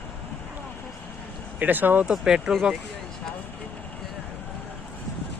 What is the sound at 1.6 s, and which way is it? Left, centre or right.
Speech, right.